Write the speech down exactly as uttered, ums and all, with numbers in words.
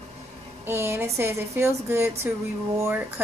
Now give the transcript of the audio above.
And it says it feels good to reward.